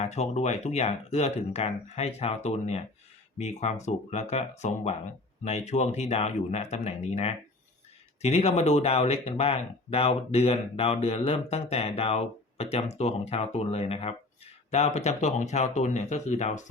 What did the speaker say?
โชคด้วย ทุกอย่างเอื้อถึงกันให้ชาวตุลเนี่ย มีความสุขแล้วก็สมหวังในช่วงที่ดาวอยู่ณตำแหน่งนี้นะ ทีนี้เรามาดูดาวเล็กกันบ้าง ดาวเดือน ดาวเดือนเริ่มตั้งแต่ดาวประจำตัวของชาวตุลเลยนะครับ ดาวประจำตัวของชาวตุลเนี่ยก็คือดาว